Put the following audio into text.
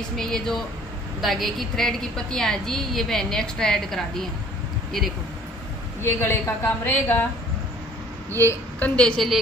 इसमें ये जो धागे की थ्रेड की पत्तियां हैं जी, ये बहन ने एक्स्ट्रा ऐड करा दी हैं। ये देखो, ये गले का काम रहेगा, ये कंधे से ले।